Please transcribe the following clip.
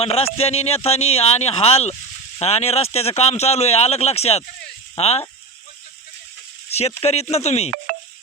पण रस्त्यानी नेतानी आणि हाल आणि रस्त्याचं काम चालू आहे, आलं का लक्षात? हा, शेतकरीत ना तुम्ही.